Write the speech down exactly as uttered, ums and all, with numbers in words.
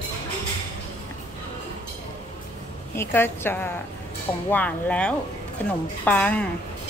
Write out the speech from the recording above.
นี่ก็จะของหวานแล้วขนมปัง